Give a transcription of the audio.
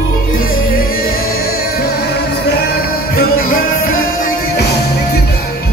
Yeah. Comes back around. Make it right, make it right.